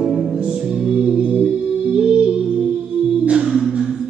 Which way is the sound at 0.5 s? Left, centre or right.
Centre.